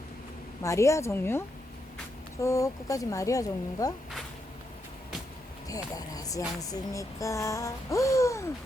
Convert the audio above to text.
마리아 종류? 저 끝까지 마리아 종류인가? 대단하지 않습니까?